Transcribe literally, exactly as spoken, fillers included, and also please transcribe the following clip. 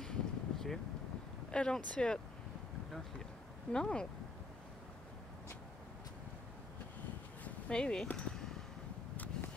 See it? I don't see it. You don't see it? No. Maybe.